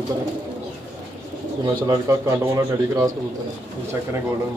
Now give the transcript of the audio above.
ये माशाल्लाह का कांटों वाला टेडी क्रॉस कबूतर है। ये चेक करें गोल्डन।